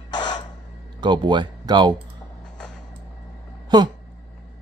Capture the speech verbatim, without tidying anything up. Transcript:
Go, boy. Go. Huh.